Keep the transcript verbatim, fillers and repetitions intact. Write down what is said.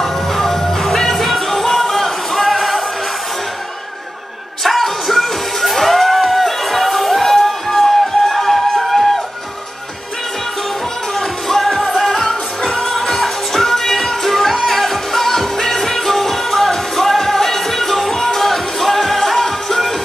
This is a woman's world. Tell the truth. This is a woman's world. This is a woman's world that I'm stronger, strong enough to rise above. This is a woman's world. This is a woman's world. Tell the truth.